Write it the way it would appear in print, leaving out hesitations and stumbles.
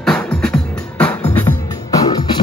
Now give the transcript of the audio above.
(no speech)